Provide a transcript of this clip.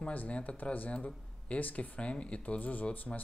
Mais lenta, trazendo esse keyframe e todos os outros mais